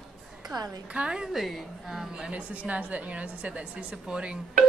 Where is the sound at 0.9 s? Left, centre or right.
Centre.